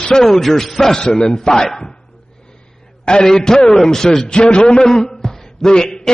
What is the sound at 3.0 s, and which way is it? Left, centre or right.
A man's voice, left.